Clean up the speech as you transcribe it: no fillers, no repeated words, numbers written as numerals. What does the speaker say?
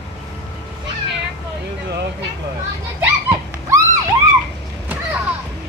Be careful. Here's a hockey player.